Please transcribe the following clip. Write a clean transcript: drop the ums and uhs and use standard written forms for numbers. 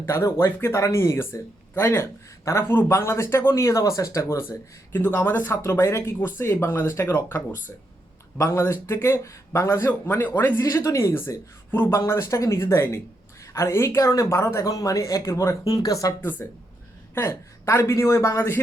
তাদের ওয়াইফকে তারা নিয়ে গেছে, তাই না? তারা পুরো বাংলাদেশটাকেও নিয়ে যাওয়ার চেষ্টা করেছে, কিন্তু আমাদের ছাত্র ভাইরা কি করছে? এই বাংলাদেশটাকে রক্ষা করছে। বাংলাদেশ থেকে বাংলাদেশে মানে অনেক জিনিসই তো নিয়ে গেছে, পুরো বাংলাদেশটাকে নিতে দেয়নি। আর এই কারণে ভারত এখন মানে একের পর এক হুঙ্কার ছাড়তেছে। হ্যাঁ, তার বিনিময়ে বাংলাদেশি।